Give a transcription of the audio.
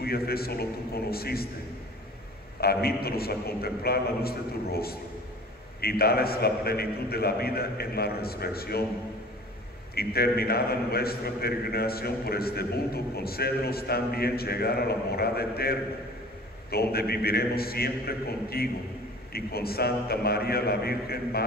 Cuya fe solo tú conociste. Admítelos a contemplar la luz de tu rostro y dales la plenitud de la vida en la resurrección. Y terminada nuestra peregrinación por este mundo, concédenos también llegar a la morada eterna, donde viviremos siempre contigo y con Santa María la Virgen.